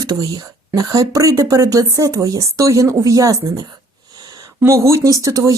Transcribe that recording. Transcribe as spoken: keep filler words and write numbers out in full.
Твоїх, нехай прийде перед лице Твоє стогін ув'язнених. Могутністю Твоєю.